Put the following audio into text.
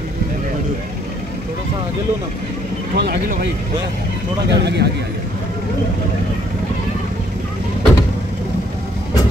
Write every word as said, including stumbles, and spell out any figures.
थोड़ा सा आगे लो ना, थोड़ा आगे लो भाई, थोड़ा आगे आगे आगे आगे।